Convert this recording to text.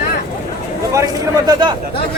பாருங்க, நிக்கிற மாதிரி.